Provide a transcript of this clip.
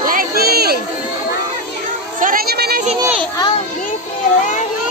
Lagi. Suaranya mana sini? Bismillahirrahmanirrahim.